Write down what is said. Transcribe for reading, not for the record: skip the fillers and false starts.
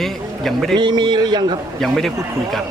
ยังไม่ได้ มีหรือยังครับ ยังไม่ได้พูดคุยกัน